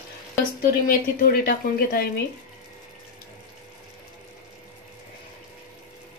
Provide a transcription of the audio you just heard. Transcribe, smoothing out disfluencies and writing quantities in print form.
कस्तुरी मेथी थोडी टाकून घेत आहे मी.